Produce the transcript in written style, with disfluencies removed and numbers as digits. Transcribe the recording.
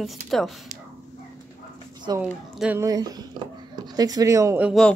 Stuff. So then next video it will.